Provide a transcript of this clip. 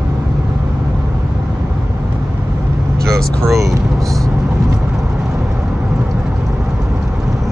Just cruise.